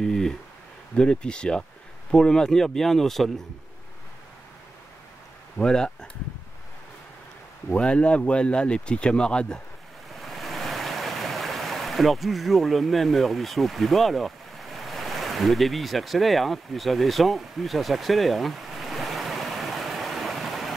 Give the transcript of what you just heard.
De l'épicéa pour le maintenir bien au sol. Voilà. Voilà, voilà les petits camarades. Alors toujours le même ruisseau plus bas, alors le débit s'accélère, hein. Plus ça descend, plus ça s'accélère. Hein.